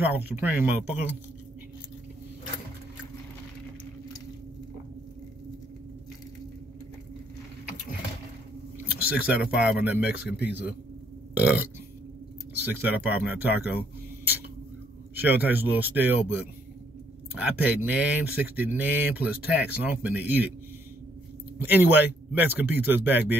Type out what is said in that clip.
Chocolate Supreme, motherfucker. 6 out of 5 on that Mexican pizza. 6 out of 5 on that taco. Shell tastes a little stale, but I paid $9.69 plus tax, so I'm finna eat it. Anyway, Mexican pizza is back, bitch.